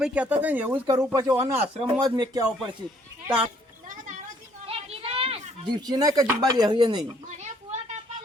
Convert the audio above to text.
ભાઈ કહેતા હતા ને, એવું જ કરવું પડશે. ઓના આશ્રમમાં જ મેં કહેવું પડશે. જીવસી ના કે જીબ્બા દેહીએ નહીં.